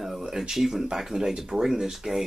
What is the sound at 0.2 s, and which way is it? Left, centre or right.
Speech, centre.